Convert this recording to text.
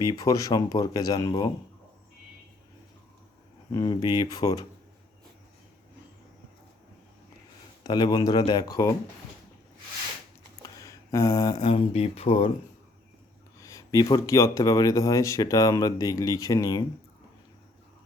Before সম্পর্কে জানব। Before. তাহলে বন্ধুরা দেখো, বিফোর কী অর্থে ব্যবহৃত হয় সেটা আমরা লিখে নিই।